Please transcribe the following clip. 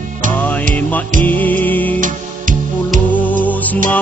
Tay maipulos.